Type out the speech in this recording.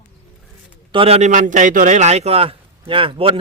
ตัวเดียวนี่มั่นใจตัวใดหลายกว่าเนี่ยบน